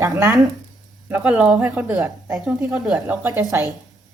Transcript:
จากนั้น เราก็รอให้เขาเดือด แต่ช่วงที่เขาเดือดเราก็จะใส่